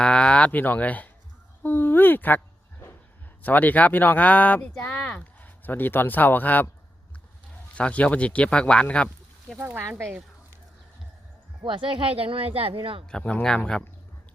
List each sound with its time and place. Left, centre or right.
0.0 s speech: centre
3.4 s speech: left
4.7 s speech: centre
5.2 s speech: left
7.8 s speech: centre
9.6 s speech: right
11.6 s speech: right
13.1 s speech: centre